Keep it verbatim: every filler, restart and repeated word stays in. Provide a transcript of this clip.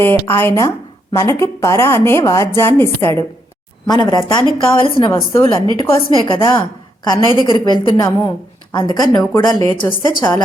ఆయన మనకి పర అనే వాద్యాన్ని ఇస్తాడు. మన వ్రతానికి కావలసిన వస్తువులన్నిటి కోసమే కదా కన్నయ్య దగ్గరికి వెళ్తున్నాము. అందుకని నువ్వు కూడా లేచొస్తే చాలా.